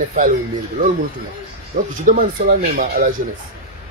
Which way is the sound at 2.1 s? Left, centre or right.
Right.